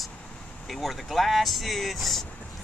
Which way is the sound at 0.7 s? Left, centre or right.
Centre.